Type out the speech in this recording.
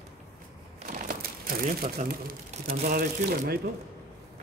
Está bien, quitando la leche lo meto.